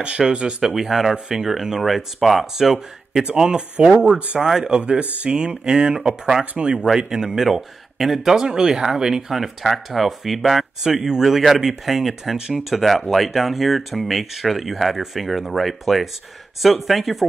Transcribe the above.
Shows us that we had our finger in the right spot. So it's on the forward side of this seam and approximately right in the middle. And it doesn't really have any kind of tactile feedback. So you really got to be paying attention to that light down here to make sure that you have your finger in the right place. So thank you for